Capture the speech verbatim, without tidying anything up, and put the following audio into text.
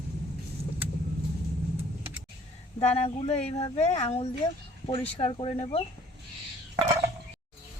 দানাগুলো এইভাবে আঙুল দিয়ে পরিষ্কার করে নেব।